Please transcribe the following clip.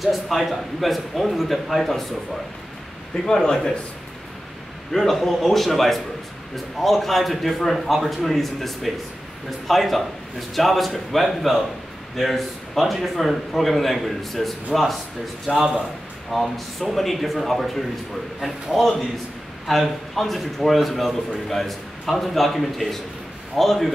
Just Python. You guys have only looked at Python so far. Think about it like this. You're in a whole ocean of icebergs. There's all kinds of different opportunities in this space. There's Python, there's JavaScript, web development, there's a bunch of different programming languages, there's Rust, there's Java, so many different opportunities for you. And all of these have tons of tutorials available for you guys, tons of documentation. All of you